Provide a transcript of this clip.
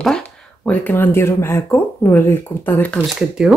ولكن غنديرو معاكم نوريكم الطريقة باش كديروا.